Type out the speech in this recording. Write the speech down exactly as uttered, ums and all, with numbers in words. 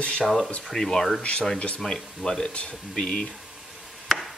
This shallot was pretty large, so I just might let it be.